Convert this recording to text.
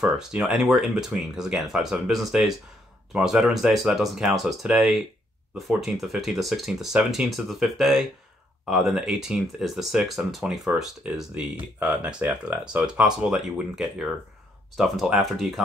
1st, you know, anywhere in between, because again, 5 to 7 business days. Tomorrow's Veterans Day, so that doesn't count. So it's today, the 14th, the 15th, the 16th, the 17th is the fifth day. Then the 18th is the 6th, and the 21st is the next day after that. So it's possible that you wouldn't get your stuff until after DCOM.